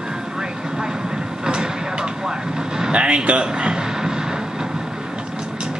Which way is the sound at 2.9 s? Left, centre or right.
Right.